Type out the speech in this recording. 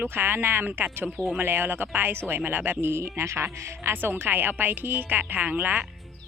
ลูกค้าหน้ามันกัดชมพูมาแล้ว แล้วก็ป้ายสวยมาแล้วแบบนี้นะคะอสงไขยเอาไปที่กระถางละ